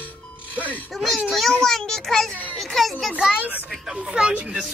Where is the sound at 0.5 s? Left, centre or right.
Right.